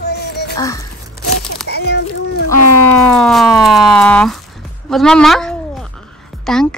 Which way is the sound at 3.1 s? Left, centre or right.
Centre.